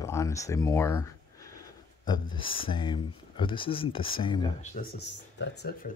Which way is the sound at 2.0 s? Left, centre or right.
Centre.